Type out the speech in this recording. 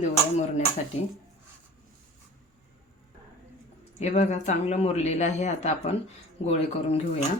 देऊया मुरण्यासाठी. हे बघा, चांगलं मुरलेलं आहे. आता आपण गोळे करून घेऊया.